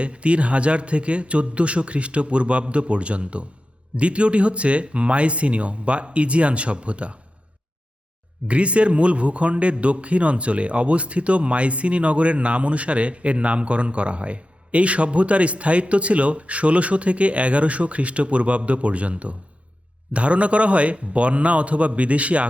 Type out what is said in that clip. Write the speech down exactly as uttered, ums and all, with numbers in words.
তিন হাজার থেকে চোদ্দোশো খ্রিস্টপূর্বাব্দ পর্যন্ত। দ্বিতীয়টি হচ্ছে মাইসিনীয় বা ইজিয়ান সভ্যতা। গ্রিসের মূল ভূখণ্ডের দক্ষিণ অঞ্চলে অবস্থিত মাইসিনি নগরের নাম অনুসারে এর নামকরণ করা হয়। এই সভ্যতার স্থায়িত্ব ছিল ষোলোশো থেকে এগারোশো খ্রিস্টপূর্বাব্দ পর্যন্ত। ধারণা করা হয়, বন্যা অথবা বিদেশি।